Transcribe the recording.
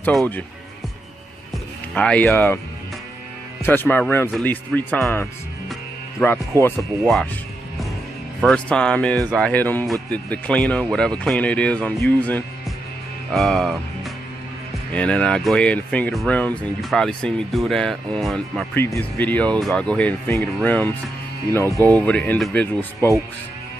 Told you, I touch my rims at least 3 times throughout the course of a wash. First time is I hit them with the cleaner, whatever cleaner it is I'm using. And then I go ahead and finger the rims, and you probably seen me do that on my previous videos. I'll go ahead and finger the rims, you know, go over the individual spokes.